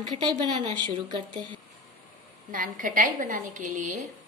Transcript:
खटाई बनाना शुरू करते हैं। नान खटाई बनाने के लिए।